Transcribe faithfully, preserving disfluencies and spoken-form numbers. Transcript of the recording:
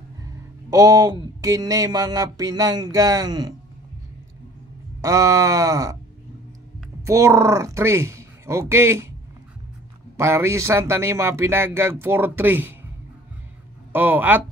Og kini mga pinanggang uh, four three. Okay? Parisan tani mga pinagag four three. Oh, at.